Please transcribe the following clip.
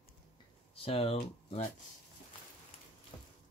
So let's.